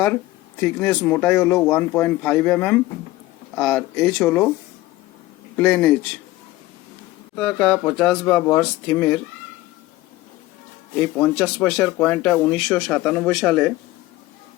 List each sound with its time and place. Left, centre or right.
0.6 s speech: centre
5.5 s speech: centre
7.3 s speech: centre
11.2 s speech: centre